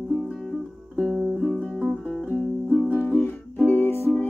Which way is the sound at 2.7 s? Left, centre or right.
Centre.